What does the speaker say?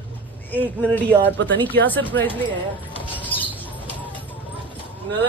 एक मिनट यार, पता नहीं क्या सरप्राइज ले आया। नजर।